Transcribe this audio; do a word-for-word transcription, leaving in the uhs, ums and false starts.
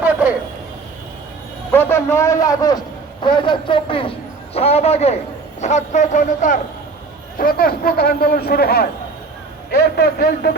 গত নয় আগস্ট দুই হাজার চব্বিশ শাহবাগে ছাত্র জনতার স্বতঃস্ফূর্ত আন্দোলন শুরু হয়। এরপর দেশব্যাপী।